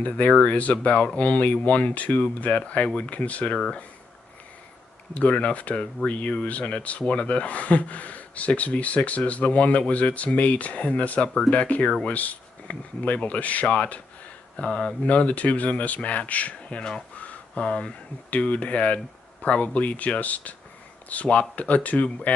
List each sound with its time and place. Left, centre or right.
0.0 s speech: left
5.1 s speech: left
17.2 s a sound: left
18.3 s speech: left